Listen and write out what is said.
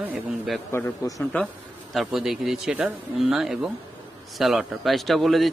এবং ব্যাক পার্টের পোর্শনটা। তারপর দেখিয়ে দিচ্ছি এটার ওড়না এবং সালোয়ারটার প্রাইসটা বলে দিচ্ছি।